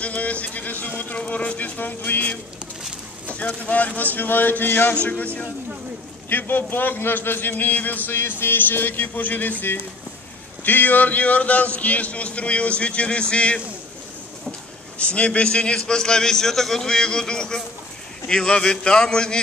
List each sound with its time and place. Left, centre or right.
0.0 s a sound: left
3.3 s a man's voice: left
4.9 s a man's voice: left
6.2 s a man's voice: left
8.2 s a man's voice: left
15.0 s a man's voice: left